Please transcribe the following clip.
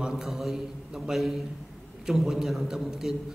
ន់ក្រោយដើម្បីជំរុញអាហ្នឹងទៅមុខទៀត។